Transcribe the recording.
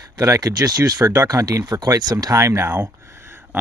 that I could just use for duck hunting for quite some time now.